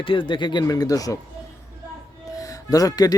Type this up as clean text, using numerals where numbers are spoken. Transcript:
KTS দেখে কিনবেন কিন্তু দর্শক। দর্শক, কেটি।